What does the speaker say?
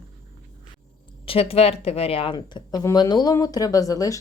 Четвертий варіант. В минулому треба залишити.